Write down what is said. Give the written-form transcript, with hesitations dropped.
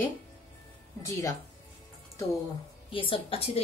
जीरा। तो ये सब अच्छी तरह।